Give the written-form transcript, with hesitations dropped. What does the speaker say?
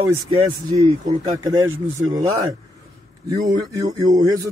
Esquece de colocar crédito no celular e o resultado.